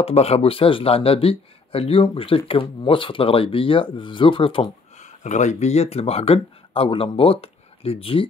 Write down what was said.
مطبخ أبو ساجد العنابي. اليوم جبت لكم وصفة الغريبية ذوب في الفم، غريبية المحقن أو اللمبوط اللي تجي.